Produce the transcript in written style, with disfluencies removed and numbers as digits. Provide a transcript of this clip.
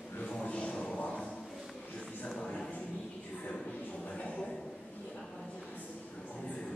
Le vent étant favorable, je fis appareiller et faire rouler son vrai. Le 1er février.